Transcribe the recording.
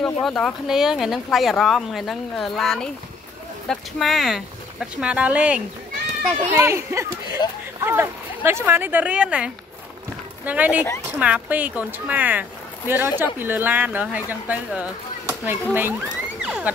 បងប្អូនទាំងអស់គ្នាថ្ងៃហ្នឹងប្លែកអារម្មណ៍ថ្ងៃហ្នឹងឡាននេះដឹកឆ្មាដើរលេង ទៅរៀន ដឹកឆ្មានេះទៅរៀនណាហ្នឹងហើយនេះឆ្មាពីរកូនឆ្មាវារត់ចុះពីលើឡានហើយចឹងទៅក្មេងៗ។